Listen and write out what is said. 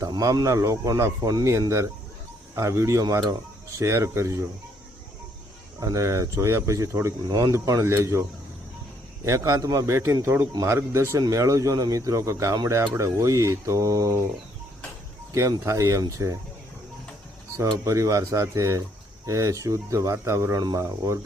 તમામના લોકોના ફોનની અંદર આ વિડીયો મારો શેર કરજો અને જોયા પછી થોડીક નોંધ પણ લેજો. એકાંતમાં બેઠીને થોડુંક માર્ગદર્શન મેળવજો ને મિત્રો, કે ગામડે આપણે હોઈએ તો કેમ થાય એમ છે. સહપરિવાર સાથે એ શુદ્ધ વાતાવરણમાં.